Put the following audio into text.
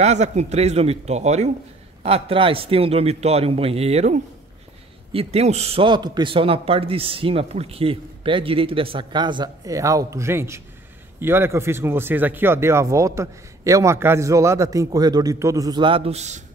Casa com 3 dormitórios. Atrás tem um dormitório e um banheiro. E tem um sótão, pessoal, na parte de cima, porque o pé direito dessa casa é alto, gente. E olha o que eu fiz com vocês aqui, ó, deu a volta. É uma casa isolada, tem corredor de todos os lados.